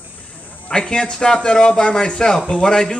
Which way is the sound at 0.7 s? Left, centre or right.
Centre.